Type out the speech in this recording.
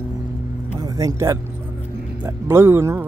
I think that blue and